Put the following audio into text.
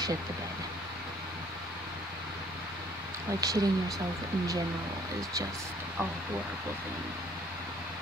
Shit the bed. Like, shitting yourself in general is just a horrible thing.